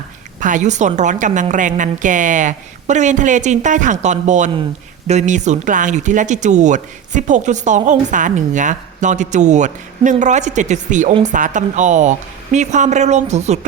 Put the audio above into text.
พายุโซนร้อนกำลังแรงนันแก บริเวณทะเลจีนใต้ทางตอนบน โดยมีศูนย์กลางอยู่ที่ละติจูด 16.2 องศาเหนือ ลองจิจูด 117.4 องศาตะวันออก มีความเร็วลมสูงสุด